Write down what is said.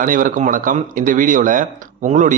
அனைவருக்கும் வணக்கம். இந்த வீடியோவில் உங்களுடைய